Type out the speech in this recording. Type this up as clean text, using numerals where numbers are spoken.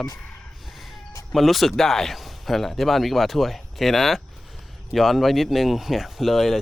มันรู้สึกได้นั่นแหละที่บ้านวิกบาถ้วยโอเคนะ ย้อนไว้นิดนึงเนี่ยเลยเลย